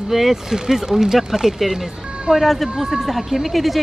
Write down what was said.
Ve sürpriz oyuncak paketlerimiz. Poyraz ve Buse bize hakemlik edecek.